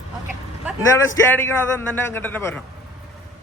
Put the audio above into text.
ഇന്ന് അവിടെ സ്റ്റേ അടിക്കണോ അതോ തന്നെ ഇങ്ങോട്ട് തന്നെ വരണം?